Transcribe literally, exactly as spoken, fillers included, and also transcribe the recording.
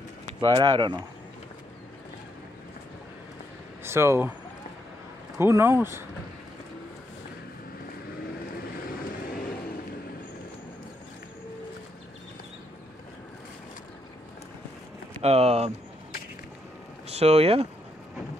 But I don't know. So, who knows? Um, so yeah.